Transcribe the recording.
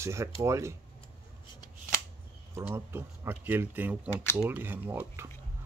Você recolhe. Pronto. Aqui ele tem o controle remoto.